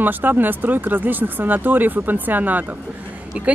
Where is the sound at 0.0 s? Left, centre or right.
Right.